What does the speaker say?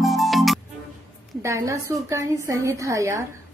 Dinosaur का ही सही था यार।